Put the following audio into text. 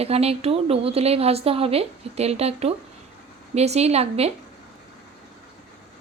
এখানে একটু ডুবো তেলেই ভাজতে হবে, তেলটা একটু বেশিই লাগবে।